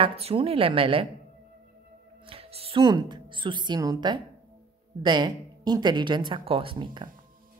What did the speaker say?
Acțiunile mele sunt susținute de inteligența cosmică.